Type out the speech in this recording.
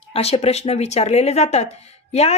असे प्रश्न विचारलेले जातात. या.